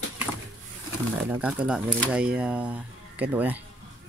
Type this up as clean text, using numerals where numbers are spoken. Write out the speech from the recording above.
Đấy là các cái loại dây kết nối này.